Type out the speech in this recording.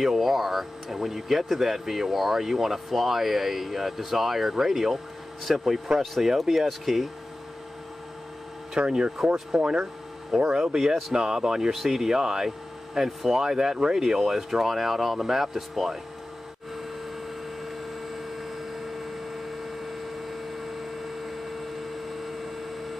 VOR, and when you get to that VOR, you want to fly a desired radial, simply press the OBS key, turn your course pointer or OBS knob on your CDI, and fly that radial as drawn out on the map display.